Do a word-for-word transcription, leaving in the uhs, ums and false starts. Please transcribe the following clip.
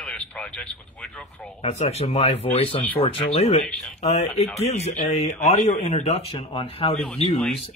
Projects with Woodrow Kroll. That's actually my voice, unfortunately, but uh, it gives a audio introduction on how to use.